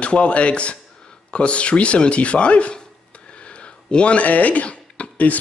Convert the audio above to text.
12 eggs cost $3.75. One egg is